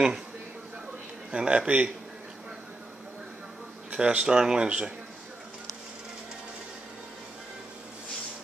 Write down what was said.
And happy Cast Iron Wednesday.